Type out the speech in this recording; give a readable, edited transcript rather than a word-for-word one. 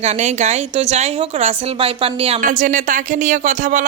গানে গাই। তো যাই হোক, রাসেল ভাইপার নিয়ে আমরা জেনে তাকে নিয়ে কথা বলা।